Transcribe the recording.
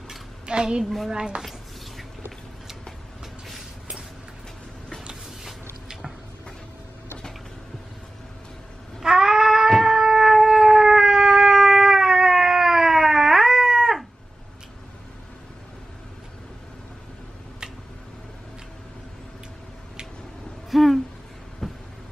I need more rice.